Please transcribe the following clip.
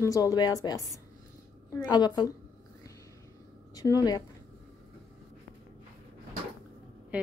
Oldu beyaz beyaz. Evet. Al bakalım. Şimdi onu yap. Evet.